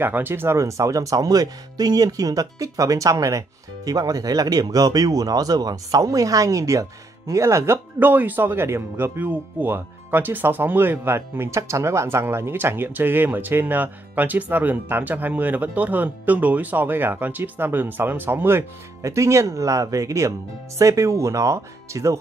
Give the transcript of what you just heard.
Cả con chip Snapdragon 660. Tuy nhiên khi chúng ta kích vào bên trong này này thì bạn có thể thấy là cái điểm GPU của nó rơi vào khoảng 62.000 điểm, nghĩa là gấp đôi so với cả điểm GPU của con chip 660. Và mình chắc chắn với các bạn rằng là những cái trải nghiệm chơi game ở trên con chip Snapdragon 820 nó vẫn tốt hơn tương đối so với cả con chip Snapdragon 660. Đấy, tuy nhiên là về cái điểm CPU của nó chỉ rơi.